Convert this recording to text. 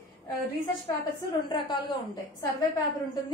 Research papers రెండు రకాలుగా ఉంటాయి. సర్వే పేపర్ ఉంటుంది.